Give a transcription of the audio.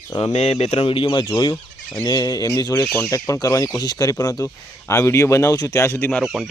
મેં બે ત્રણ વિડીયોમાં જોયું અને એમની જોડે કોન્ટેક્ટ પણ કરવાની કોશિશ કરી, પરંતુ આ વિડીયો બનાવું છું ત્યાં સુધી મારો કોન્ટેક્ટ.